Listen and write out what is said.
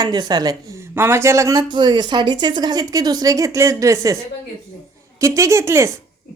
छान दिसायलाय. मामाच्या लग्नात साडीचेच घातलेत की दुसरे घेतलेस ड्रेसेस? किती घेतलेस?